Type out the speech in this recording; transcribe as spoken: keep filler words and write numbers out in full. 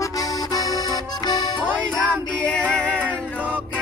Oigan bien lo que